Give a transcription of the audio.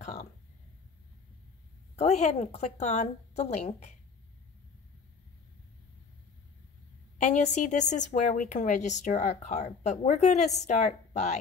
Go ahead and click on the link. And you'll see this is where we can register our card. But we're going to start by